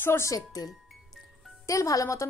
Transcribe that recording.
সর্ষের তেল। তেল ভালো মতন।